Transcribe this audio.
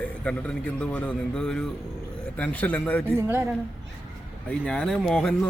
കണ്ടിട്ട് എനിക്ക് എന്തോ പോലെ തോന്നി, എന്തോ ഒരു ടെൻഷൻ. എന്താ പറ്റി? നിങ്ങളാരാണ്? ഞാൻ മോഹൻ എന്ന്.